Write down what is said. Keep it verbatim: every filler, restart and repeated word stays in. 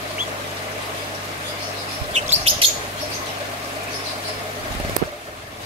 (no speech)